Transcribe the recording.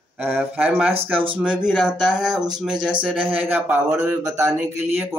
5 marks का उसमें भी रहता है। उसमें जैसे रहेगा पावर बताने के लिए।